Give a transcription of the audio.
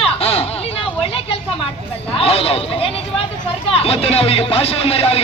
ಇಲ್ಲಿ ನಾವು ಒಳ್ಳೆ ಕೆಲಸ ಮಾಡ್ತೀವಲ್ಲ, ಹೌದೌದು. ಅದೇ ನಿಜವಾದ ಸ್ವರ್ಗ. ಮತ್ತೆ ನಾವು ಈಗ ಪಾಶವನ್ನ ಯಾರಿಗೆ